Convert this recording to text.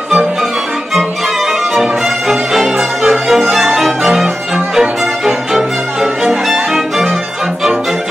(no speech)